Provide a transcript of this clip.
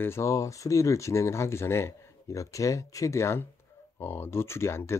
그래서 수리를 진행을 하기 전에 이렇게 최대한 노출이 안